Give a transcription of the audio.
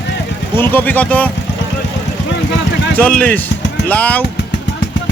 ফুলকপি কত? 40। লাউ?